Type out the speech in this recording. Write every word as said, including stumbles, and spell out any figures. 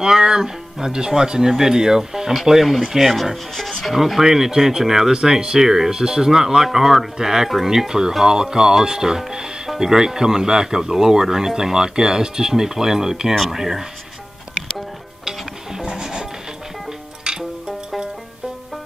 Worm. I'm just watching your video. I'm playing with the camera. I don't pay any attention now. This ain't serious. This is not like a heart attack or nuclear holocaust or the great coming back of the Lord or anything like that. It's just me playing with the camera here.